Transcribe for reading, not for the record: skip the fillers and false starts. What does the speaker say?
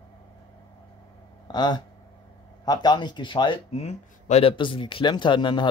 Ah, hat gar nicht geschalten, weil der ein bisschen geklemmt hat und dann hat